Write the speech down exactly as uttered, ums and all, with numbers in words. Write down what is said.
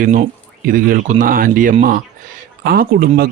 ഇത് കേൾക്കുന്ന ആൻറ്റിയമ്മ ആ കുടുംബ.